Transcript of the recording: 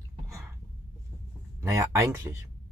Naja, eigentlich.